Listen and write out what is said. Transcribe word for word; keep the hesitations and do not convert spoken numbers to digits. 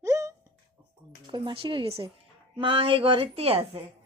কই মাসি কই গেছে? মা এই ঘরেতেই আছে।